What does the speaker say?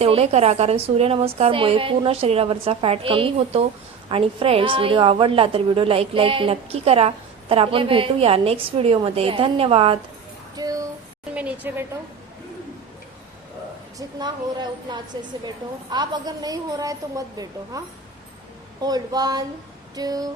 तेवढे करा, कारण सूर्यनमस्कारमुळे पूर्ण शरीरावरचा फॅट कमी होतो. आणि फ्रेंड्स, व्हिडिओ आवडला तर व्हिडिओला एक लाईक नक्की करा. तर आपण भेटूया नेक्स्ट व्हिडिओमध्ये. धन्यवाद. 2 में नीचे बैठो. जितना हो रहा है उतना अच्छे से बैठो. आप अगर नहीं हो रहा है तो मत बैठो. हाँ, होल्ड, 1, 2.